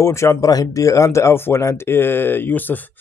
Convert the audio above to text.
هو مشى عند إبراهيم دي عند عفوا عند يوسف.